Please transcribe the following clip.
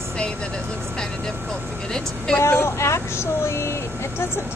Say that it looks kind of difficult to get into. Well, actually, it doesn't.